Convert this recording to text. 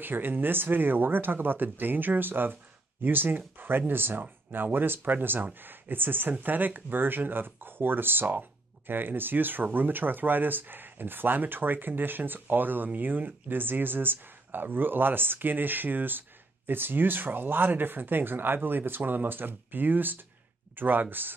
Here in this video, we're going to talk about the dangers of using prednisone. Now, what is prednisone? It's a synthetic version of cortisol, okay? And it's used for rheumatoid arthritis, inflammatory conditions, autoimmune diseases, a lot of skin issues. It's used for a lot of different things, and I believe it's one of the most abused drugs.